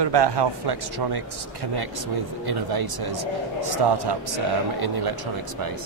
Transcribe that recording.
About how Flextronics connects with innovators, startups in the electronic space.